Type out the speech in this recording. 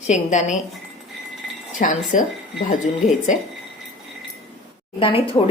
शेंगदाणे छानसं भाजून घ्यायचंय. शेंगदाणे थोडे.